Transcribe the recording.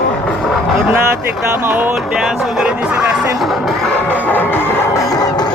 पुन्हा एकदा माहोल, डॅन्स वगैरे दिसत असेल.